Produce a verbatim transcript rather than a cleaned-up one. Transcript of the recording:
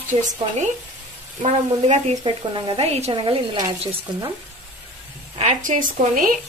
చేసుకొని మనం ముందుగా తీసి పెట్టుకున్నాం కదా ఈ శనగలు ఇందులో యాడ్ చేసుకుందాం. యాడ్ చేసుకొని.